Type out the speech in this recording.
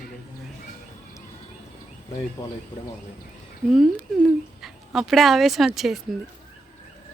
ఇప్పుడే అయిపోవాలి, ఇప్పుడే మొదలైంది. అప్పుడే ఆవేశం వచ్చేసింది.